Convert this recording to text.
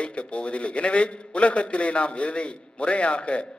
கிடைக்கப் போவதில்லை. எனவே உலகத்திலே நாம் எதை முறையாக